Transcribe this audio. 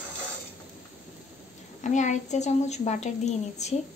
আমি আরেক চা চামচ বাটার দিয়ে নিচ্ছি।